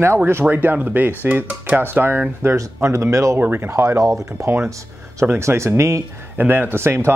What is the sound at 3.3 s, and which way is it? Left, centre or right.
Speech, right.